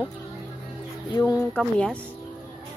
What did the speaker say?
Yung kamyas.